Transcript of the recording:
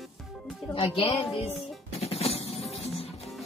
Again, this.